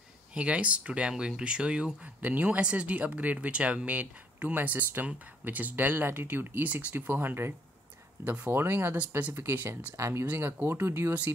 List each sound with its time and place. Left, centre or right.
0.3 s speech: centre
9.9 s speech: right